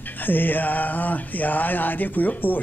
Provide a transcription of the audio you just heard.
Ja, ja, nei, det kunne jo.